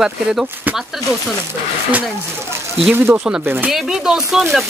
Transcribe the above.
बात करें तो मात्र 290 रुपए, 290। ये भी 290 में। ये भी 290।